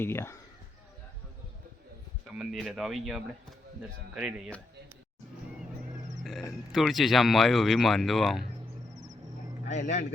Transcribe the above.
ગયા તો મંદિરે તો આવી ગયા આપણે, દર્શન કરી લઈએ હવે. તુલસી શ્યામમાં આવ્યું વિમાન જોવા. લેન્ડ.